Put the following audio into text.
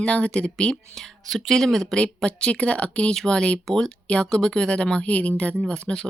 பின்னாக திருப்பி சுற்றிலும் இருப்பதை பட்சிக்கிற அக்கினி ஜுவாலையைப் போல் யாக்கோபுக்கு விரோதமாக எறிந்தார்னு வசனம்.